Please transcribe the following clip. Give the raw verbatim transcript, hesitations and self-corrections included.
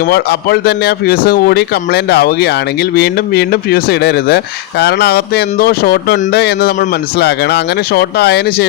അപ്പോൾ തന്നെ ആ ഫ്യൂസ് കൂടി കംപ്ലൈൻ്റ് ആവുകയാണെങ്കിൽ വീണ്ടും വീണ്ടും ഫ്യൂസ് ഇടരുത്. കാരണം അകത്ത് എന്തോ ഷോർട്ടുണ്ട് എന്ന് നമ്മൾ മനസ്സിലാക്കണം. അങ്ങനെ ഷോർട്ട് ആയതിനു ശേഷം.